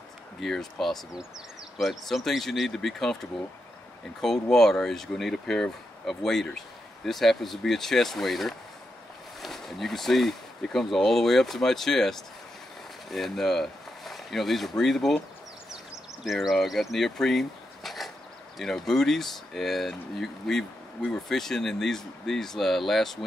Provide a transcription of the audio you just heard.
gear as possible. But some things you need to be comfortable in cold water is you're going to need a pair of waders. This happens to be a chest wader, and you can see it comes all the way up to my chest. And you know, these are breathable. They're got neoprene, you know, booties, and we were fishing in these last winter.